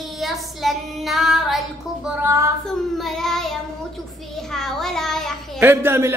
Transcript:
يصلى النار الكبرى ثم لا يموت فيها ولا يحيا. ابدأ من.